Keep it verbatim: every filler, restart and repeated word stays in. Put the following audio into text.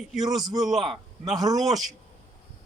І розвела на гроші.